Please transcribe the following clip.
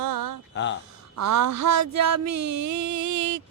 হ্যাঁ। আহাজ আমি।